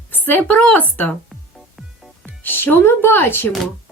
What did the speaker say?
Все просто. Що ми бачимо?